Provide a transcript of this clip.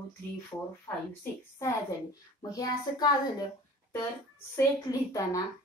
3, 4, 5, 6 तयार झाली. मग हे असं का झालं? तर सेट लिहिताना.